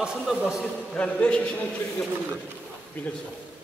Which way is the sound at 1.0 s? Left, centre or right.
Centre.